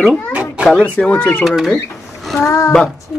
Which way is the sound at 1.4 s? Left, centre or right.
Centre.